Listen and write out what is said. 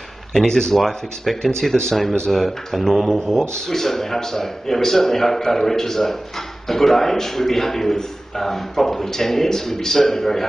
And is his life expectancy the same as a normal horse? We certainly hope so. Yeah, we certainly hope Coda reaches a good age. We'd be happy with probably 10 years. We'd be certainly very happy.